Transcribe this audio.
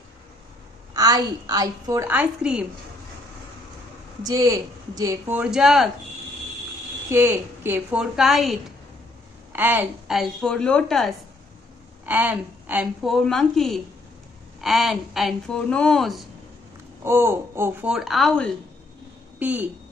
I, I for ice cream. J, J for jug. K, K for kite. L, L for lotus. M, M for monkey. N, N for nose. O, O for owl. P.